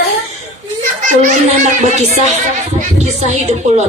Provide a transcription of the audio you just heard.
Ulun handak bakisah kisah hidup ulun.